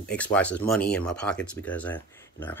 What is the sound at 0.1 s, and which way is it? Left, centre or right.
Speech, centre.